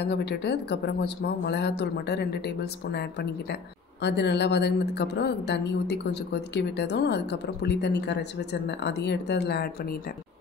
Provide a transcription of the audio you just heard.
விட்டுட்டு அதுக்கப்புறம் கொஞ்சமாக மிளகாத்தூள் மட்டும் 2 table spoon add பண்ணிக்கிட்டேன். அது நல்லா வதங்கினதுக்கப்புறம் தண்ணி ஊற்றி கொஞ்சம் கொதிக்க விட்டதும் அதுக்கப்புறம் புளி தண்ணி கரைச்சி வச்சுருந்தேன், அதையும் எடுத்து அதில் ஆட் பண்ணிட்டேன்.